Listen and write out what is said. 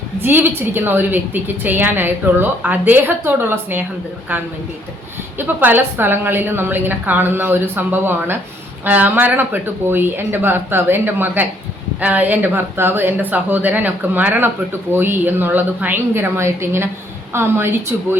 ജീവിച്ചിരിക്കുന്ന ഒരു വ്യക്തിക്ക് ചെയ്യാനായിട്ടുള്ളൂ അദ്ദേഹത്തോടുള്ള സ്നേഹം തീർക്കാൻ വേണ്ടിയിട്ട്. ഇപ്പോൾ പല സ്ഥലങ്ങളിലും നമ്മളിങ്ങനെ കാണുന്ന ഒരു സംഭവമാണ്, മരണപ്പെട്ടു പോയി എന്റെ ഭർത്താവ്, എന്റെ മകൻ, എന്റെ ഭർത്താവ്, എന്റെ സഹോദരനൊക്കെ മരണപ്പെട്ടു പോയി എന്നുള്ളത് ഭയങ്കരമായിട്ട് ഇങ്ങനെ മരിച്ചു പോയി.